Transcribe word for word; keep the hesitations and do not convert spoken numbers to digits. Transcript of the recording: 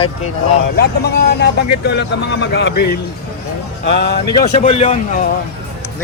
five K na lang. Ah, lahat ng mga nabanggit ko, lahat ng mga mag-avail. Ah, negotiable yun. Oo.